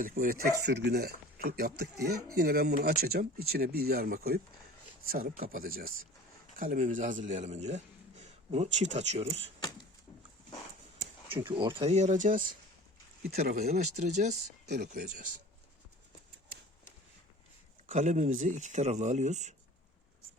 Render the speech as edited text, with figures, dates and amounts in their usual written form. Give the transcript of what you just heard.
Böyle tek sürgüne yaptık diye yine ben bunu açacağım. İçine bir yarma koyup sarıp kapatacağız. Kalemimizi hazırlayalım önce. Bunu çift açıyoruz. Çünkü ortayı yaracağız. Bir tarafa yanaştıracağız. Öyle koyacağız. Kalemimizi iki taraflı alıyoruz.